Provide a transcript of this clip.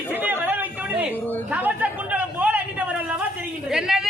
சிறிய மலர் வைத்த உடனே கவச குண்டலம் போல அணிந்தவர் அல்லவா தெரிகின்றது. என்னது?